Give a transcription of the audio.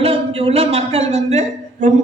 இங்க உள்ள மக்கள் வந்து ரொம்ப.